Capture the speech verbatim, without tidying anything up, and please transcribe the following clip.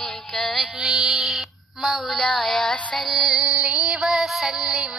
कहीं। मौलाया सल्ली वसल्लिम।